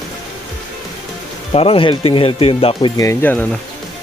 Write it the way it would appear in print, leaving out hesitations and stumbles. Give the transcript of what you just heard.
Parang healthy-healthy yung duckweed ngayon dyan, ano?